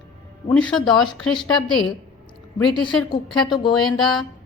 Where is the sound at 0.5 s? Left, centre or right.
Centre.